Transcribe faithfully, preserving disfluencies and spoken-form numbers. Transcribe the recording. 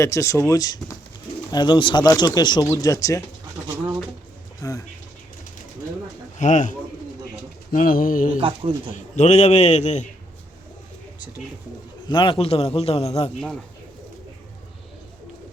যাচ্ছে সবুজ, একদম সাদা চোখের সবুজ যাচ্ছে। হ্যাঁ হ্যাঁ, না না, কাজ করে দিতে হবে, ধরে যাবে। না না, খুলতে হবে না, খুলতে হবে না, থাক। না না।